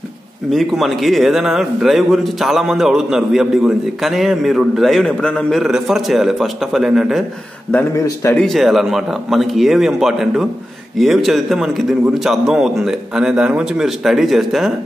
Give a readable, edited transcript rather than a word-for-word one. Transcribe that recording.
మీకు మనకి ఏదైనా డ్రైవ్ గురించి చాలామంది అడుగుతున్నారు విఎఫ్డి గురించి, కానీ మీరు డ్రైవ్ని ఎప్పుడైనా మీరు రిఫర్ చేయాలి. First of all ఏంటంటే దాన్ని మీరు స్టడీ చేయాలన్నమాట. మనకి ఏవి ఇంపార్టెంట్, ఏవి చదివితే మనకి దీని గురించి అర్థం అవుతుంది అనే దాని గురించి మీరు స్టడీ చేస్తే.